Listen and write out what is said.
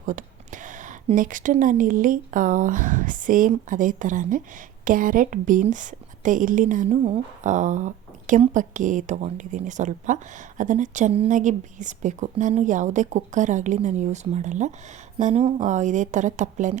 Next ನಾನಿಲ್ಲಿ same ಅದೇ ಥರನೇ ಕ್ಯಾರೆಟ್, ಬೀನ್ಸ್ ಮತ್ತು ಇಲ್ಲಿ ನಾನು ಕೆಂಪಕ್ಕಿ ತೊಗೊಂಡಿದ್ದೀನಿ ಸ್ವಲ್ಪ. ಅದನ್ನು ಚೆನ್ನಾಗಿ ಬೇಯಿಸಬೇಕು. ನಾನು ಯಾವುದೇ ಕುಕ್ಕರ್ ಆಗಲಿ ನಾನು ಯೂಸ್ ಮಾಡಲ್ಲ. ನಾನು ಇದೇ ಥರ ತಪ್ಪಲೆ.